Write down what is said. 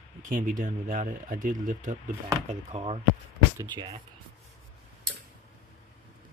It can be done without it. I did lift up the back of the car with the jack.